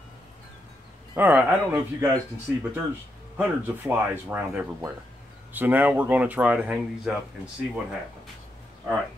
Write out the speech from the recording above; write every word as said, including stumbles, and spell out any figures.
All right, I don't know if you guys can see, but there's hundreds of flies around everywhere. So now we're gonna try to hang these up and see what happens. All right.